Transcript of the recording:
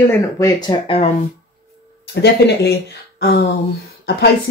Dealing with definitely a Pisces.